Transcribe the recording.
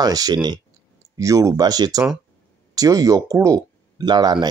À ń ṣe ni Yorùbá ṣe tán tí ó yọ kúrò lára.